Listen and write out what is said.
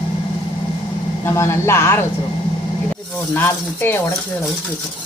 நம்ம நல்லா ஆற வச்சிருவோம். இப்போ ஒரு 4 முட்டையை உடச்சி இதில் ஊற்றி வச்சுருக்கோம்.